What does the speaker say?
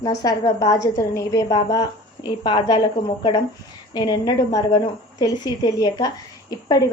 నా సర్వ బాధ్యతలు నీవే బాబా. ఈ పాదాలకు మొక్కడం నేనెన్నడూ మరవను. తెలిసి తెలియక ఇప్పటి.